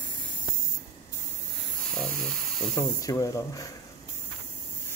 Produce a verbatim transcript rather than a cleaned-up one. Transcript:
아, 이거 음성은 지워해라.